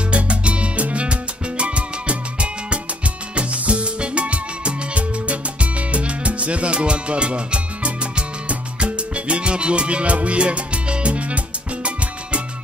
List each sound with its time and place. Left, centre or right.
0.1 s music: right